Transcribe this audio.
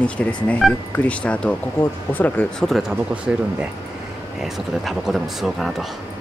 に来てですね、ゆっくりした後、ここおそらく外でタバコ吸えるんで、外でタバコでも吸おうかなと。